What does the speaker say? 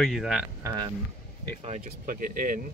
Show you that if I just plug it in.